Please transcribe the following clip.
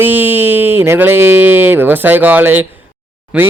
நேர்களே, விவசாய காலை.